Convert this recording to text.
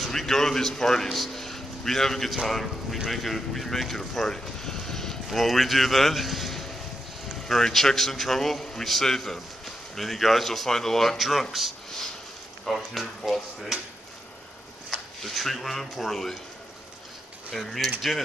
We go to these parties, we have a good time, we make it a party. And what we do then, if there are any chicks in trouble, we save them. Many guys, you'll find a lot of drunks out here in Ball State that treat women poorly. And me and Guinness.